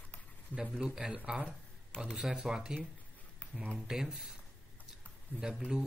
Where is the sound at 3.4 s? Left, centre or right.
Left.